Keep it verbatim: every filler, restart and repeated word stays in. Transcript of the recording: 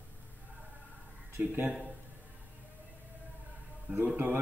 ठीक है, root over.